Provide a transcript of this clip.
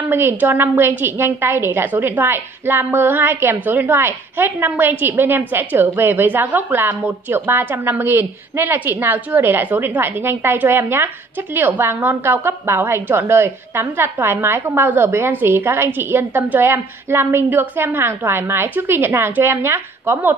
50.000 cho 50 anh chị nhanh tay để lại số điện thoại là M2 kèm số điện thoại. Hết 50 anh chị bên em sẽ trở về với giá gốc là 1.350.000. Nên là chị nào chưa để lại số điện thoại thì nhanh tay cho em nhá. Chất liệu vàng non cao cấp, bảo hành trọn đời, tắm giặt thoải mái, không bao giờ bị hoen xỉ. Các anh chị yên tâm cho em là mình được xem hàng thoải mái trước khi nhận hàng cho em nhá. Có một.